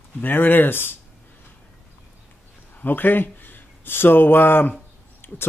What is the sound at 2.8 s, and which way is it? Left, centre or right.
Speech, left.